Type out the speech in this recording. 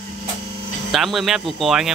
80m vù cò anh em.